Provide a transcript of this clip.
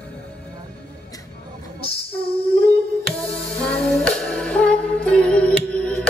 Samrudot.